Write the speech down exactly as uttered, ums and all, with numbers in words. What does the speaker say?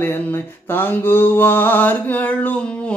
என்னை தாங்குவார்களும்.